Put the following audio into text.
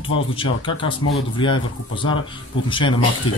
Това означава? Как аз мога да влияя върху пазара по отношение на малките?